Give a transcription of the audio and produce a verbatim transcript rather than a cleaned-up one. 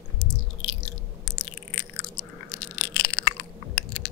(no speech)